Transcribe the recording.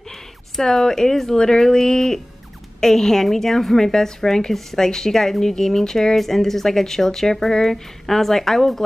So it is literally a hand-me-down for my best friend because like she got new gaming chairs and this is like a chill chair for her, and I was like, I will